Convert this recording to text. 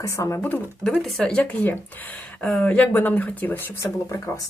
Саме. Будемо дивитися, як є. Як би нам не хотілося, щоб все було прекрасно.